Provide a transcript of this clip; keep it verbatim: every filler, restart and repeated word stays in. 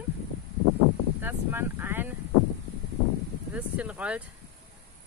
Dass man ein Würstchen rollt.